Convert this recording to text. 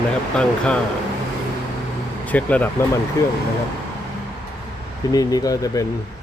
นะครับตั้งค่า เช็คระดับน้ำมันเครื่องนะครับ ที่นี่นี่ก็จะเป็น